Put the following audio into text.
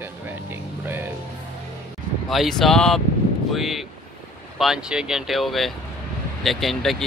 भाई साहब कोई 5-6 घंटे हो गए, लेकिन टकी।